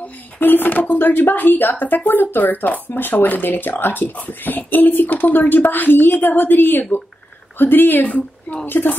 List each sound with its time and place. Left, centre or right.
0.0 s speech: left